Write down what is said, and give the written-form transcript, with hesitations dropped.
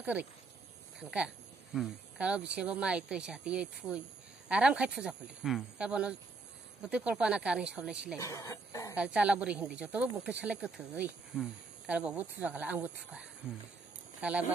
Kwrwi khanka. Kalo bisebo mai twi sati thui aram khai thuja phuli. Abono bwtwi kolpana kanwi soblai silai. Kal chala bwrwi hindi joto bo bwtwi salai kwthwi. Kala bo thuja kala ang bo thuka. Kala bo.